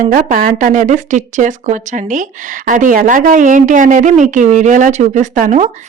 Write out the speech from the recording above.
Pant అనేది stitch చేసుకోవచ్చండి. అది ఎలాగా ఏంటి అనేది మీకు ఈ వీడియోలో చూపిస్తాను.